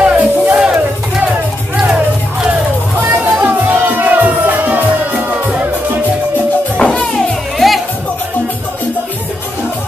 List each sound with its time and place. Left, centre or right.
0.0 s music: right
0.6 s music: centre
3.0 s music: right
6.8 s music: centre
7.5 s music: centre